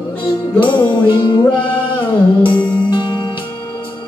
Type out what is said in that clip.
Been going round.